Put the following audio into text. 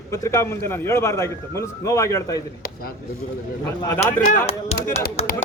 ಪತ್ರಿಕಾ ಮುಂದೆ ನಾನು ಹೇಳಬಾರ್ದಾಗಿತ್ತು, ಮನಸ್ಸು ನೋವಾಗಿ ಹೇಳ್ತಾ ಇದ್ದೀನಿ. ಅದಾದ್ರಿಂದ ಮುಂದಿನ.